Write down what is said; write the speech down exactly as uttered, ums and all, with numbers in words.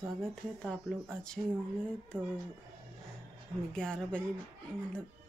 स्वागत है। तो आप लोग अच्छे ही होंगे। तो हम ग्यारह बजे मतलब।